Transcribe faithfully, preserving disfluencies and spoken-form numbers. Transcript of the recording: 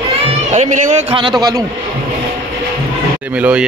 अरे मिलेंगे, खाना तो खा लूँ। मिलो ये।